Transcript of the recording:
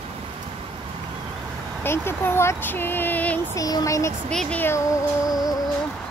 Thank you for watching. See you my next video.